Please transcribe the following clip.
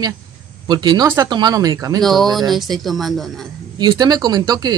Porque no está tomando medicamentos, ¿verdad? No, no estoy tomando nada. Y usted me comentó que